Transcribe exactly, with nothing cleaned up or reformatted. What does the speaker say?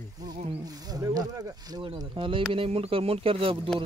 हा, लय बी नाही, मुंडकर मुंडक्यावर जा दूर.